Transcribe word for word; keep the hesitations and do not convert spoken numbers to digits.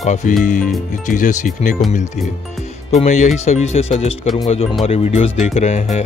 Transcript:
काफ़ी चीज़ें सीखने को मिलती है। तो मैं यही सभी से सजेस्ट करूंगा जो हमारे वीडियोस देख रहे हैं।